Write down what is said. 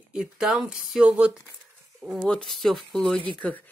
И там все вот все в плодиках.